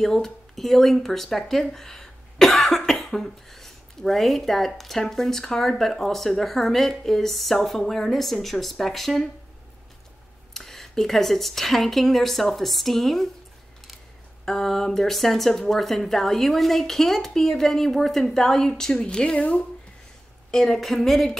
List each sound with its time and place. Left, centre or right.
0.0 s speech: centre
10.5 s speech: centre
14.4 s a woman's voice: centre
20.5 s speech: centre